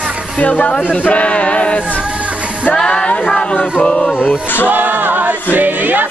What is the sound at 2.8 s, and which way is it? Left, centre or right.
Speech, left.